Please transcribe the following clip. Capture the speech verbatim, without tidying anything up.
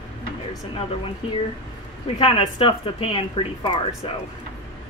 And there's another one here. We kind of stuffed the pan pretty far, so.